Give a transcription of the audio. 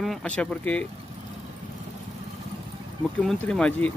अशा प्रकारे मुख्यमंत्री माजी.